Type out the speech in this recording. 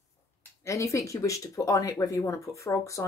Anything you wish to put on it, whether you want to put frogs on